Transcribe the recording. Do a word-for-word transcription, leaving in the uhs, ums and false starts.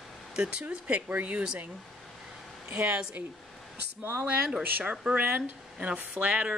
The toothpick we're using has a small end or sharper end and a flatter.